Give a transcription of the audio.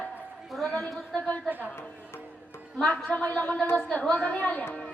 रोजानी गुप्त कळतं का? मागच्या महिला मंडळ का रोजानी आल्या.